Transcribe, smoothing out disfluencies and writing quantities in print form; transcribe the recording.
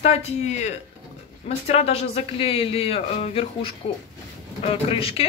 Кстати, мастера даже заклеили верхушку крышки.